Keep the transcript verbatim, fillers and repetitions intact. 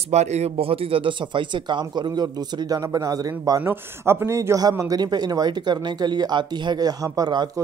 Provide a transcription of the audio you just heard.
बार बहुत ही ज़्यादा सफाई से काम करूँगी। और दूसरी जानिब नाज़रीन बानो अपनी जो है मंगनी पे इनवाइट करने के लिए आती है यहाँ पर रात को।